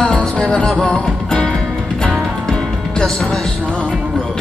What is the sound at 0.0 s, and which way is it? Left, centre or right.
Music, left.